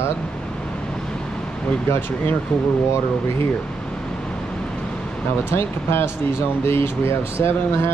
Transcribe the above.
We've got your intercooler water over here. Now the tank capacities on these, we have 7.5